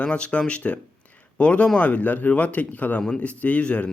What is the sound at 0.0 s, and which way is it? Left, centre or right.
Speech, centre.